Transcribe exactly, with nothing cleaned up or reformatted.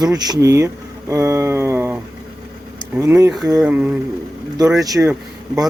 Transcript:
Зручні. Е, В них, ем, до речі, багато.